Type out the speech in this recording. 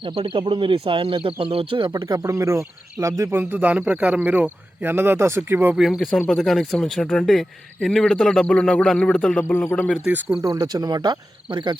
ఎప్పటికప్పుడు మీరు ఈ సాయాన్ని అయితే పొందవచ్చు. ఎప్పటికప్పుడు మీరు లబ్ధి పొందుతూ దాని ప్రకారం మీరు ఈ అన్నదాత సుఖీభవ పిఎం కిసాన్ పథకానికి సంబంధించినటువంటి ఎన్ని విడతల డబ్బులు ఉన్నా కూడా అన్ని విడతల డబ్బులను కూడా మీరు తీసుకుంటూ ఉండొచ్చు అనమాట. మరి.